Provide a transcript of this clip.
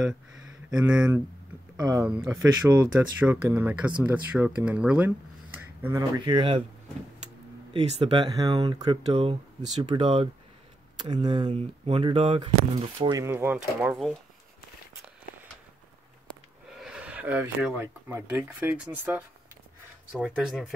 And then official Deathstroke, and then my custom Deathstroke, and then Merlin. And then over here I have Ace the Bat Hound, Krypto, the Superdog, and then Wonder Dog. And then before we move on to Marvel, I have here like my big figs and stuff. So like there's the